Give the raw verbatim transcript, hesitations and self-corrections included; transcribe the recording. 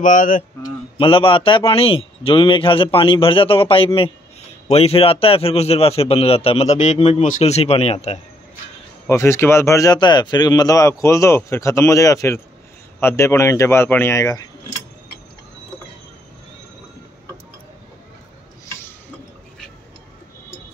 बाद मतलब आता है पानी, जो भी मेरे ख्याल से पानी भर जाता होगा पाइप में, वही फिर आता है, फिर कुछ देर बाद फिर बंद हो जाता है। मतलब एक मिनट मुश्किल से ही पानी आता है और फिर उसके बाद भर जाता है, फिर मतलब आप खोल दो फिर ख़त्म हो जाएगा, फिर आधे पौने घंटे बाद पानी आएगा।